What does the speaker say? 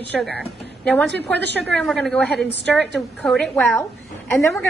Sugar. Now, once we pour the sugar in, we're going to go ahead and stir it to coat it well. And then we're going